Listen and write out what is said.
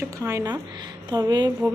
খায় না, তবে।